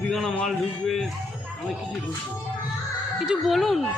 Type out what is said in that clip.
মুদিখানা মাল ঢুকবে, অনেক কিছু ঢুকবে। কিছু বলুন।